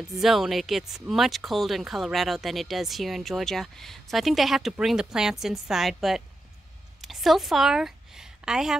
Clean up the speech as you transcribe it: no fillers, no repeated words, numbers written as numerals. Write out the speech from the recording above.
Zone. It gets much colder in Colorado than it does here in Georgia. So I think they have to bring the plants inside, but so far I